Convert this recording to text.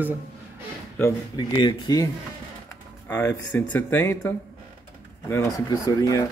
Já liguei aqui a F170, né, nossa impressorinha.